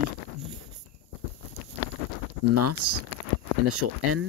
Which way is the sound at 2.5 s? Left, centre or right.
Right.